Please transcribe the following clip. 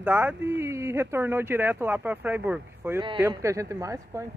Cidade e retornou direto lá para Freiburg. Foi o tempo que a gente mais ficou em